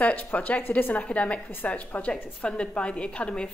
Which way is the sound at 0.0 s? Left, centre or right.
Left.